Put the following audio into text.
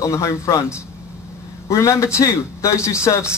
On the home front. We remember too those who served.